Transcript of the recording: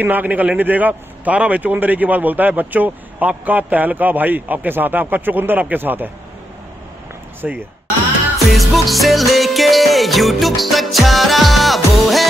नाक निकलने नहीं देगा। तारा भाई चुकंदर एक ही बात बोलता है, बच्चों आपका तहलका भाई आपके साथ है, आपका चुकंदर आपके साथ है। सही है। फेसबुक से लेके यूट्यूब तक छारा वो है।